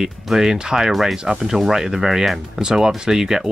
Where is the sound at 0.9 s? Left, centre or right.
Centre.